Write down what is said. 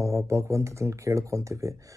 ಭಗವಂತನಲ್ಲಿ ಕೇಳ್ಕೊತೀವಿ.